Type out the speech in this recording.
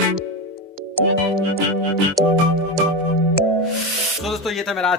तो दोस्तों ये था मेरा आज।